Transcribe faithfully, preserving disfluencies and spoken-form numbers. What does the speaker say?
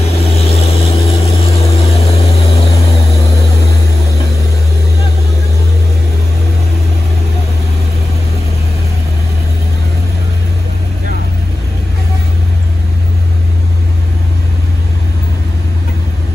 (no speech)